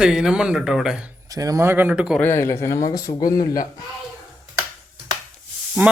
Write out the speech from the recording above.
Cinema ഉണ്ട് കേട്ടോ ഇവിടെ. സിനിമ കണ്ടിട്ട് കുറേ ആയില്ലേ. സിനിമക്ക് സുഖമൊന്നുമില്ല.